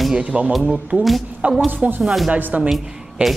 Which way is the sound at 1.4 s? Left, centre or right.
Right.